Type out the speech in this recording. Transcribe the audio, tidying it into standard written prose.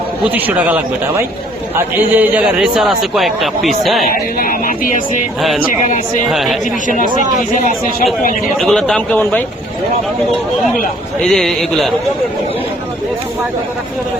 2500 টাকা লাগবে এটা ভাই। আর এই যে এই জায়গায় রেসার আছে কয়েকটা পিস, হ্যাঁ। মাদি আছে, চেকার আছে, এক্সিবিশন আছে, গ্রিজেল আছে, সব কোয়ালিটি আছে। এগুলোর দাম কেমন ভাই? কোনগুলা? এই যে এগুলা।